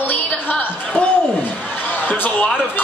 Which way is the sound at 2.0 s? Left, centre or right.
Left.